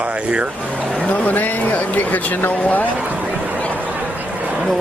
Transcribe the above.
Here. No, it ain't, because you know why? You know